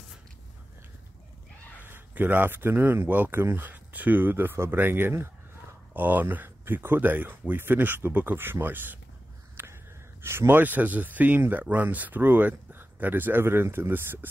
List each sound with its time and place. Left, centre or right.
1.8 s speech: right
9.6 s a sound: right
10.2 s speech: right